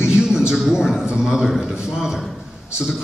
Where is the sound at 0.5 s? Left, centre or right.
Centre.